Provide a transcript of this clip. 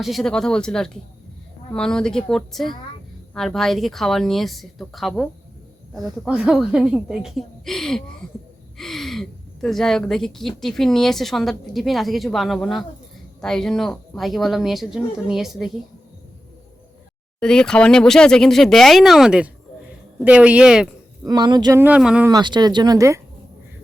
মাসির সাথে কথা বলছিল আর কি। মানু ওদিকে পড়ছে আর ভাই এদিকে খাবার নিয়ে এসছে, তো খাবো, তারপর তো কথা বলে নিক দেখি। তো যাই হোক, দেখি কি টিফিন নিয়ে এসছে, সন্ধ্যার টিফিন আজকে কিছু বানাবো না, তাই ওই জন্য ভাইকে বললাম নিয়ে আসার জন্য, তো নিয়ে এসছে দেখি। এদিকে খাবার নিয়ে বসে আছে, কিন্তু সে দেয় না আমাদের। দে ওই ইয়ে মানুর জন্য আর মানুর মাস্টারের জন্য দে।